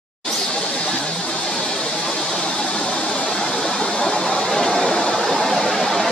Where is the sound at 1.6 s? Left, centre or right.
Centre.